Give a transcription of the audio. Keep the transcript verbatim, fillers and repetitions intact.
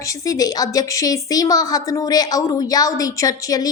ರಕ್ಷಿಸಿದೆ. ಅಧ್ಯಕ್ಷೆ ಸೀಮಾ ಹತನೂರೆ ಅವರು ಯಾವುದೇ ಚರ್ಚೆಯಲ್ಲಿ.